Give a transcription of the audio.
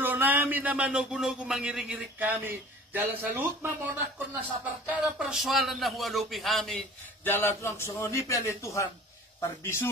Nami na manogu-nogu mangiring-iring hami, jala saluhut mamonangkon nasa parkara persoalan na huadopi hami, jala suang songon i pe ale Tuhan, parbisuhi.